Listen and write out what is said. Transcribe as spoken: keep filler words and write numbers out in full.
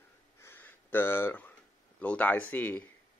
The 老大師。